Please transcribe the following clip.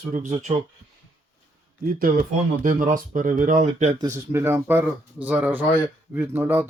В рюкзачок. І телефон один раз перевіряли, 5000 мА заряджає від 0.